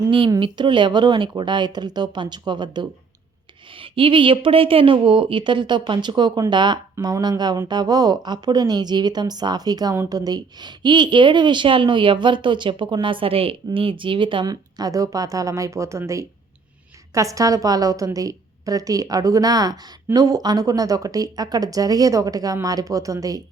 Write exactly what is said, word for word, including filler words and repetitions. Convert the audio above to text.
నీ మిత్రులు ఎవరు అని కూడా ఇతరులతో పంచుకోవద్దు. ఇవి ఎప్పుడైతే నువ్వు ఇతరులతో పంచుకోకుండా మౌనంగా ఉంటావో అప్పుడు నీ జీవితం సాఫీగా ఉంటుంది. ఈ ఏడు విషయాలను ఎవరితో చెప్పుకున్నా సరే నీ జీవితం అదో పాతాళమైపోతుంది, కష్టాలు పాలవుతుంది. ప్రతి అడుగునా నువ్వు అనుకున్నదొకటి, అక్కడ జరిగేది ఒకటిగా మారిపోతుంది.